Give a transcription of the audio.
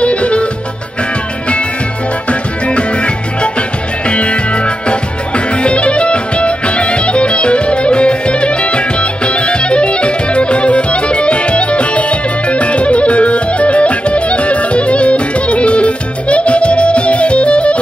(no speech)